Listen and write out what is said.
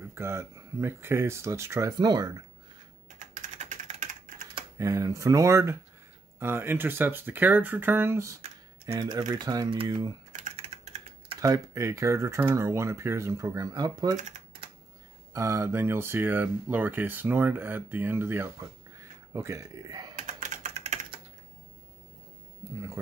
We've got mixed case. Let's try Fnord. And Fnord intercepts the carriage returns, and every time you type a carriage return or one appears in program output, then you'll see a lowercase Fnord at the end of the output. Okay. And of course,